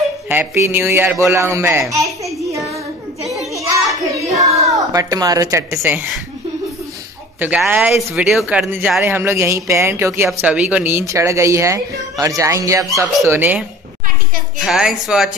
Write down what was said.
Happy new year बोला हूँ मैं। ऐसे जियो जैसे कि आखिरी हो। पट मारो चट से। तो गाइस वीडियो करने जा रहे हैं हम लोग यहीं पे हैं, क्योंकि अब सभी को नींद चढ़ गई है और जाएंगे अब सब सोने। Thanks for watching.